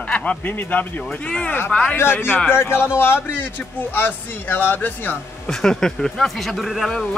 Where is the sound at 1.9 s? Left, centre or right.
Left.